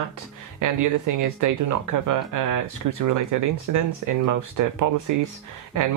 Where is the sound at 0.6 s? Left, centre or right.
Right.